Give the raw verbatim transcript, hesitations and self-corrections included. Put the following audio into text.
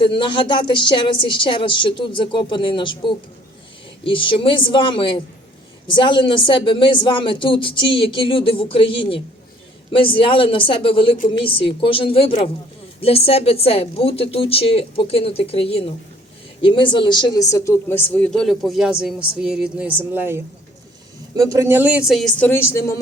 Нагадати ще раз і ще раз, що тут закопаний наш пуп, і що ми з вами взяли на себе, ми з вами тут, ті, які люди в Україні, ми взяли на себе велику місію. Кожен вибрав для себе це – бути тут чи покинути країну. І ми залишилися тут, ми свою долю пов'язуємо своєю рідною землею. Ми прийняли цей історичний момент.